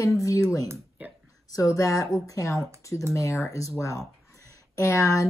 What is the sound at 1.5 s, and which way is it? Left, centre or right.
Speech, left.